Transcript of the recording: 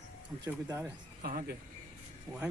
हम चौकीदार हैं। कहाँ के? वहीं।